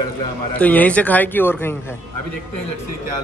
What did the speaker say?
हमारा। तो यहीं से खाए कि और कहीं खाए? अभी देखते हैं, let's see क्या।